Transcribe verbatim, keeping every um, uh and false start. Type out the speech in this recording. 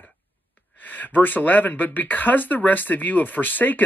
Verse eleven, but because the rest of you have forsaken